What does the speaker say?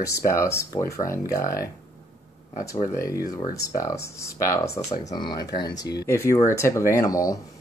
Spouse, boyfriend, guy. That's where they use the word spouse. Spouse, that's like something my parents use. If you were a type of animal,